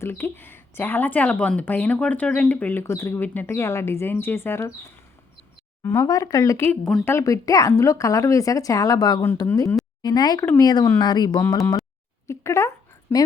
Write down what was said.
చాలా చాలా బాగుంది. పైన కూడా చూడండి, పెళ్లి కూతురికి పెట్టినట్టుగా ఎలా డిజైన్ చేశారు. అమ్మవారి కళ్ళకి గుంటలు పెట్టి అందులో కలర్ వేశాక చాలా బాగుంటుంది. వినాయకుడి మీద ఉన్నారు ఈ బొమ్మలు. ఇక్కడ మేము.